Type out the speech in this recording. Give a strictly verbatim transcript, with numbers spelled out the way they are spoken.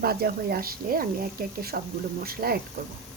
ভাজা হয়ে আসলে আমি একে একে সবগুলো মশলা অ্যাড করব।